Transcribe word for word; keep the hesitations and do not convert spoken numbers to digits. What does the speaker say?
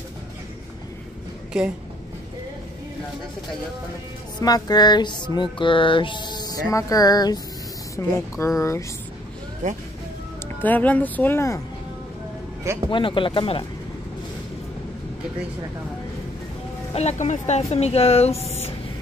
¿Qué? No sé, se cayó solo. Smuckers, Smuckers, Smuckers, Smuckers. ¿Qué? Estoy hablando sola. ¿Qué? Bueno, con la cámara. ¿Qué te dice la cámara? Hola, ¿cómo estás, amigos?